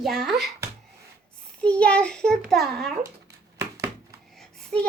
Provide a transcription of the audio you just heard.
Siyahı da.